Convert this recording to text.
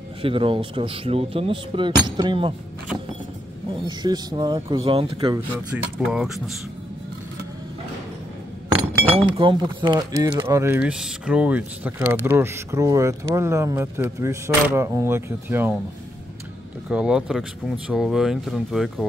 Hidrauliskās šļūtenes priekš trima. Un šis nāk uz antikavitācijas plāksnes. Un komplektā ir arī viss skrūvītes, tā kā droši skrūvējiet vaļā, metiet visu ārā un liekiet jaunu. Tā kā latrex.lv internetveikalā.